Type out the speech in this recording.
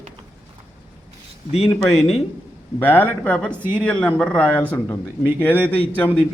దీనిపైన ballot paper serial number రాయాల్సి ఉంటుంది. మీకు ఏదైతే ఇచ్చామో దీంట్లో.